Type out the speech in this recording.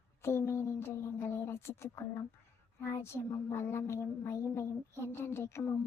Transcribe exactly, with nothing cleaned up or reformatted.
தீமையினின்று எங்களை இரட்சித்துக் கொள்ளும். ராஜ்யமும் வல்லமையும் மகிமையும் என்றென்றைக்கும்.